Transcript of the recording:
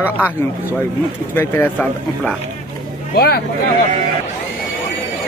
Arranjo, pessoal, aí, quem tiver interessado em comprar. Bora!